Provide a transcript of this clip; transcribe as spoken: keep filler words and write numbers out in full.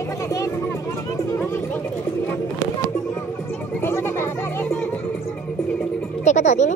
¿Qué cuánto tiene?